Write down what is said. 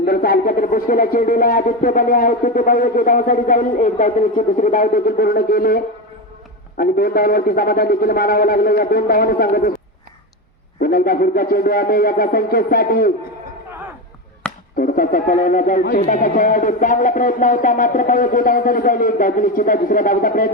सुंदर हलक्या तर पुश केला चेंडूला. आदित्य बने आहेत तिथे पाहूया की धावासाठी जाईल. एक धाव तर निश्चित, दुसरी धाव देखील पूर्ण केले आणि दोन धावांवरती समाधान देखील मानावं लागलं. या दोन धावांनी सांगत. पुन्हा एकदा पुढचा चेंडू आम्ही याचा संकेतसाठी थोडासा सफल होण्याचा एक छोटासा खेळाडू, चांगला प्रयत्न होता, मात्र पाहूया की धावासाठी जाईल. एक धाव निश्चित आहे, दुसऱ्या धावाचा प्रयत्न.